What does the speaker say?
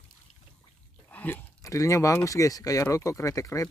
Rilnya bagus guys, kayak rokok kretek-kretek.